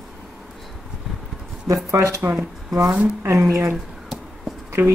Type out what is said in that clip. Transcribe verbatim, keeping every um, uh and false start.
The first one, one and M I three.